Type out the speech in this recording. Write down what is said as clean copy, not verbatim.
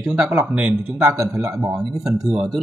Chúng ta có lọc nền thì chúng ta cần phải loại bỏ những cái phần thừa, tức.